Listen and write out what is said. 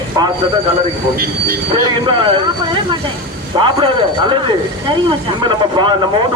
பாஸ்டா தான் கல்லறைக்கு போகணும். சரி, இந்த சாப்பிடவே மாட்டேன். சாப்பிடாத, நல்லது. சரிங்க மச்சான். இனிமே நம்ம வந்து.